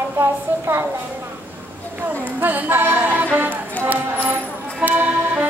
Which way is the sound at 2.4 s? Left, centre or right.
Right.